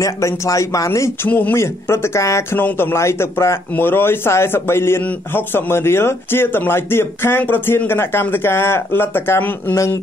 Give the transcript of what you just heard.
អ្នកដេញថ្លៃបាននេះឈ្មោះមាសព្រឹត្តិការណ៍ក្នុងតម្លៃទឹកប្រាក់143លាន60ម៉ឺនរៀលជាតម្លៃទាប។ ខាងប្រធានគណៈកម្មាធិការលទ្ធកម្មនិង